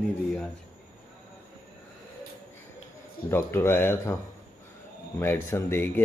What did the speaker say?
नहीं रही आज। डॉक्टर आया था, मेडिसिन दे गया।